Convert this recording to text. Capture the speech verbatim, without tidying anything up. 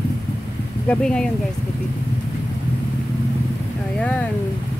Gabi ngayon guys, gabi. Ayan.